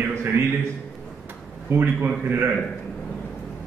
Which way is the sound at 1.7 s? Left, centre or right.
Right.